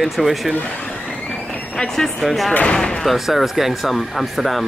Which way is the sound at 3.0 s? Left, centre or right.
Centre.